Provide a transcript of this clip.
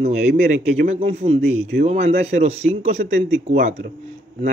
Y miren que yo me confundí. Yo iba a mandar 0574.